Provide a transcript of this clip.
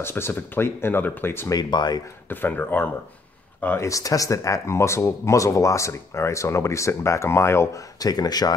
specific plate and other plates made by Defender Armor. It's tested at muzzle velocity, all right? So nobody's sitting back a mile taking a shot.